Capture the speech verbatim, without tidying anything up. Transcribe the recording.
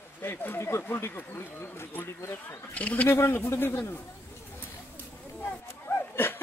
এই ফুলটি কই, ফুলটি কই, ফুলটি ফুলটি করে ফুলটি নিয়ে পড়েন, ফুলটি নিয়ে পড়েন।